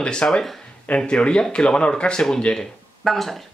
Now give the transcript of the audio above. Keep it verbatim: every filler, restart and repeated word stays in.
Donde sabe, en teoría, que lo van a ahorcar según llegue. Vamos a ver.